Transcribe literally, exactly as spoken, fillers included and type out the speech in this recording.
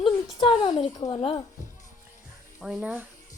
Oğlum, iki tane Amerika var ha. Oyna.